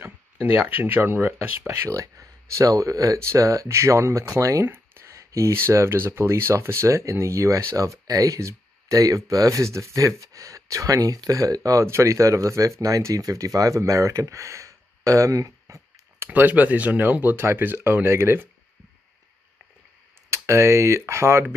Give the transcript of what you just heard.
In the action genre especially. So it's John McClane. He served as a police officer in the US of A. His date of birth is the 23rd of the 5th, 1955, American. Place of birth is unknown. Blood type is O negative. A hard